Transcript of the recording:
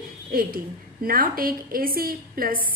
18. Now take AC plus